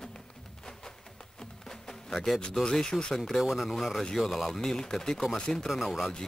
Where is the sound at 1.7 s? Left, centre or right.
Centre.